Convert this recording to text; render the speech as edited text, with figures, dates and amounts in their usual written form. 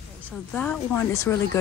So that one is really good.